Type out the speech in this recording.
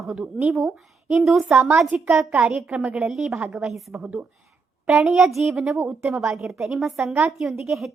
ನೀವು ಇಂದು ಸಾಮಾಜಿಕ ಕಾರ್ಯಕ್ರಮಗಳಲ್ಲಿ ಭಾಗವಹಿಸಬಹುದು. ಪ್ರಣಯ ಜೀವನವು ಉತ್ತಮವಾಗಿರುತ್ತೆ. ನಿಮ್ಮ ಸಂಗಾತಿಯೊಂದಿಗೆ.